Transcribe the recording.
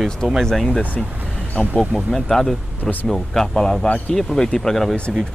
Eu estou, mas ainda assim é um pouco movimentado. Trouxe meu carro para lavar aqui, aproveitei para gravar esse vídeo.